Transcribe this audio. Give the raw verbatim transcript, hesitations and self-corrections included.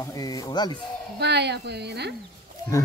Eh, Odalis. Vaya, pues mira.